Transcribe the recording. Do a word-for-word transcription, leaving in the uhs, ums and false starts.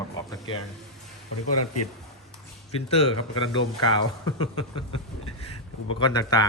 ประกอบตะแกรงคนนี้ก็กำลังติด ฟิลเตอร์ครับกำลังดมกาว อุปกรณ์ต่างๆ